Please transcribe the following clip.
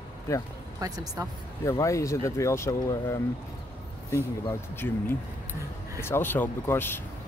Yeah. Quite some stuff. Yeah, why is it that we also thinking about Germany? It's also because